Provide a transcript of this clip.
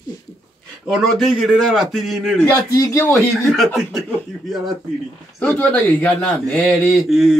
Ona ũngĩigĩrĩra ratiri-inĩ rĩ. Gatingĩgũhithia. Gatingĩgũithia ratiri. Rĩu twendagio 100, 200.